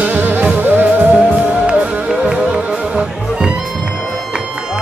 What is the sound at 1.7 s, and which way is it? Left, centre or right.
Music, right.